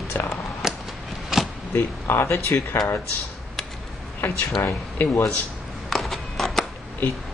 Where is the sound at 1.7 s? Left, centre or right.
Left.